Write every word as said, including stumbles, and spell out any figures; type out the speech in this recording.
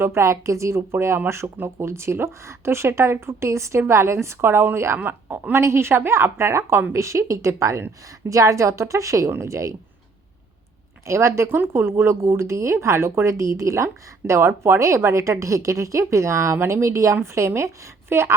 প্রায় এক কেজির উপরে আমার শুকনো কুল ছিল, তো সেটার একটু টেস্টের ব্যালেন্স করা অনুযায়ী মানে হিসাবে আপনারা কম বেশি নিতে পারেন, যার যতটা সেই অনুযায়ী। এবার দেখুন কুলগুলো গুড় দিয়ে ভালো করে দিয়ে দিলাম। দেওয়ার পরে এবার এটা ঢেকে ঢেকে মানে মিডিয়াম ফ্লেমে।